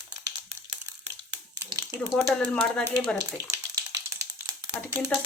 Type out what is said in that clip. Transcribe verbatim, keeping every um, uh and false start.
ಇದು ಹೋಟೆಲಲ್ಲಿ ಮಾಡಿದಾಗೆ ಬರುತ್ತೆ, ಅದಕ್ಕಿಂತ.